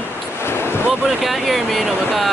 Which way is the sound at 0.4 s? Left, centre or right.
Left.